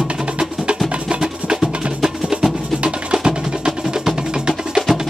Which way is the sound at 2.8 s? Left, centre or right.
Right.